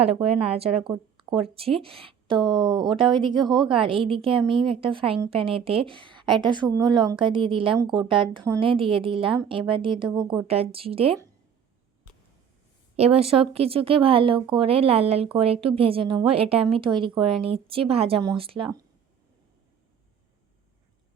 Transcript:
ভালো করে নাড়াচাড়া করছি। তো ওটা ওইদিকে হোক, আর এইদিকে আমি একটা ফ্রাইং প্যানেতে একটা শুকনো লঙ্কা দিয়ে দিলাম, গোটা ধনে দিয়ে দিলাম, এবার দিয়ে দেবো গোটা জিরে। এবার সব কিছুকে ভালো করে লাল লাল করে একটু ভেজে নেবো। এটা আমি তৈরি করে নিচ্ছি ভাজা মশলা।